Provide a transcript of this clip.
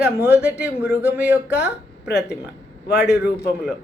మొదటి మృగము యొక్క ప్రతిమ వాడి రూపంలో.